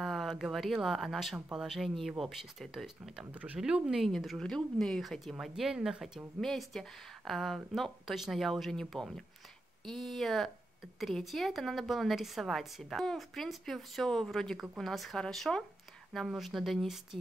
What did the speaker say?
говорила о нашем положении в обществе, то есть мы там дружелюбные, недружелюбные, хотим отдельно, хотим вместе, но точно я уже не помню. И третье, это надо было нарисовать себя. Ну, в принципе, все вроде как у нас хорошо, нам нужно донести.